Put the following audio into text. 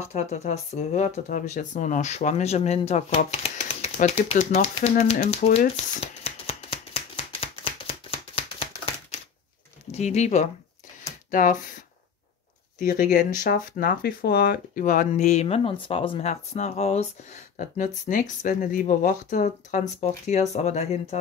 Hat, das hast du gehört, das habe ich jetzt nur noch schwammig im Hinterkopf. Was gibt es noch für einen Impuls? Die Liebe darf die Regentschaft nach wie vor übernehmen, und zwar aus dem Herzen heraus. Das nützt nichts, wenn du liebe Worte transportierst, aber dahinter